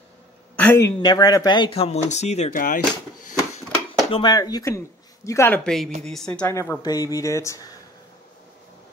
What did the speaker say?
I never had a bag come loose either, guys. No matter, you gotta baby these things. I never babied it.